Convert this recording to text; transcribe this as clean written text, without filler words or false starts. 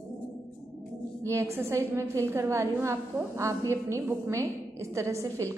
ये एक्सरसाइज मैं फिल करवा रही हूँ आपको, आप भी अपनी बुक में इस तरह से फिल।